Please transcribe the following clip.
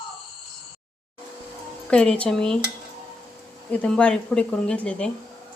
कैरीच्या मी एकदम बारीक पुढे करून घेतले ते.